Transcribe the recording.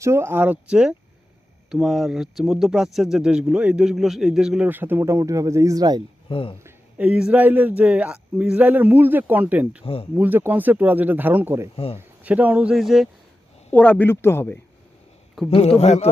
আর হচ্ছে তোমার হচ্ছে মধ্যপ্রাচ্যের যে দেশগুলো, এই দেশগুলোর সাথে মোটামুটিভাবে যে ইসরায়েল, এই ইসরায়েলের মূল যে কন্টেন্ট, মূল যে কনসেপ্ট ওরা যেটা ধারণ করে, সেটা অনুযায়ী যে ওরা বিলুপ্ত হবে, খুব দ্রুত বিলুপ্ত।